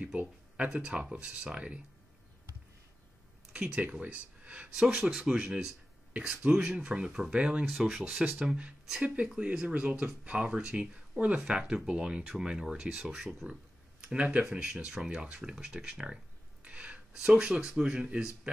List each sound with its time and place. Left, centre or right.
0.0 s a sound: right
0.7 s speech: centre
3.5 s speech: centre
4.0 s speech: right
16.6 s a sound: right
17.1 s speech: centre